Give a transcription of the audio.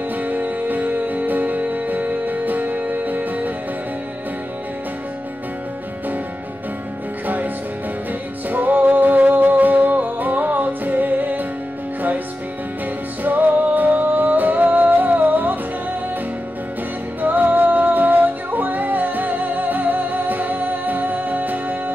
Christ be exalted, Christ be exalted in all your ways.